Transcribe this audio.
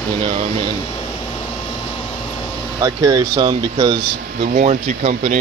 You know, I mean, I carry some because the warranty company